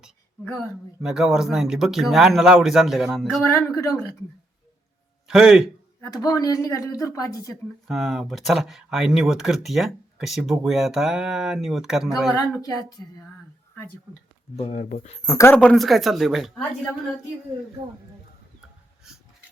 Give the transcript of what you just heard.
गवार होय. मी गवारच नाही आणली बघ की, मी अण्णाला आवडीच आणलं का अण्णा? गवार आणू की डोंगरात. हे. आता भवानी निघाली दुर्पा आजीच्यात. हा बरं, चला, आई निवत करते या कशी बघूया आता निवत करणार आहे. गवार आणू की आजी, आजी कुठं? बर बर, कारभारणीचं काय चाललंय बाहेर? आजीला म्हणा ती गवार.